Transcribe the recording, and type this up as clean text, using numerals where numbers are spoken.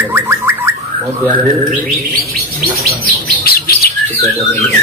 Mau diambil.